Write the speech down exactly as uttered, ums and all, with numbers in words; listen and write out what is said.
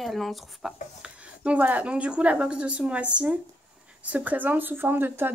Elle n'en trouve pas. Donc voilà, donc du coup la box de ce mois-ci se présente sous forme de tote.